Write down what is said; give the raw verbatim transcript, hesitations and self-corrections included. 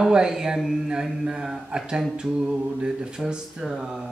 Now I am I'm uh, attend to the, the first uh,